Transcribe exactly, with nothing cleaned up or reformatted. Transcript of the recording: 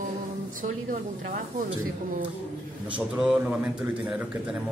Sólido, algún trabajo, no Sí. sé cómo. Nosotros normalmente los itinerarios que tenemos.